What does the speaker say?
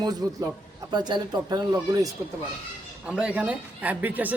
মজবুত লক, আপনারা চাইলে টপ 10-এর লকগুলো ইউজ করতে পারেন। আমরা এখানে বিকাশের।